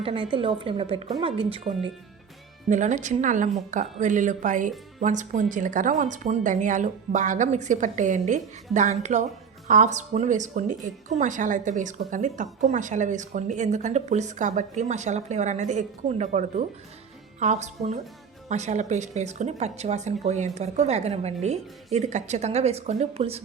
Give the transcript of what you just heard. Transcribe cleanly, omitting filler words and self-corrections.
అయితే లో ఫ్లేమ్లో పెట్టుకొని మగ్గించుకోండి. ఇందులోనే చిన్న అల్లం ముక్క, వెల్లుల్లిపాయ, 1 స్పూన్ జీలకర్ర, 1 స్పూన్ ధనియాలు బాగా మిక్సీ పట్టేయండి. దాంట్లో హాఫ్ స్పూన్ వేసుకోండి. ఎక్కువ మసాలా అయితే వేసుకోకండి, తక్కువ మసాలా వేసుకోండి. ఎందుకంటే పులుసు కాబట్టి మసాలా ఫ్లేవర్ అనేది ఎక్కువ ఉండకూడదు. Half spoon masala paste వేసుకుని పచ్చివాసన పోయేంత వరకు వేగనివ్వండి. ఇది ఖచ్చితంగా వేసుకోండి. పులుసు.